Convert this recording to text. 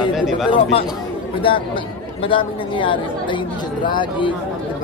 Di ba? Pero madaming nangyayari na hindi siya dragging, di ba?